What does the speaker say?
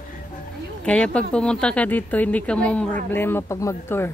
Kaya pag pumunta ka dito, hindi ka mo problema pag mag-tour.